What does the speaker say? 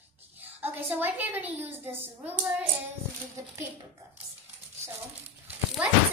Okay, so what we're going to use this ruler is with the paper cups. So what?